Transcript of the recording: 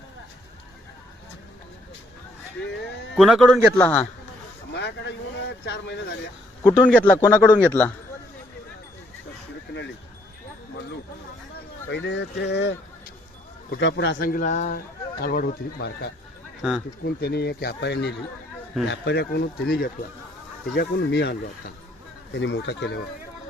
कुणाकडून घेतला हा? माझ्याकडे येऊन 4 महिने झाले. कुठून घेतला, कोणाकडून घेतला? शिरकनळी मल्लू. पहिले ते कुठापूर आसंगीला कालवाड होती बारका. तिथून त्यांनी एक व्यापारी नेली. व्यापाऱ्याकडून त्यांनी घेतला, त्याच्याकडून मी आणलो आता त्यांनी मोठा केल्यावर.